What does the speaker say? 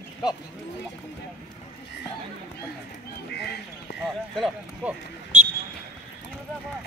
Stop. Chalo, go.